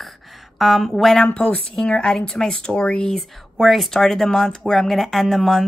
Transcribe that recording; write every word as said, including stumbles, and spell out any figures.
um, when I'm posting or adding to my stories, where I started the month, where I'm gonna end the month.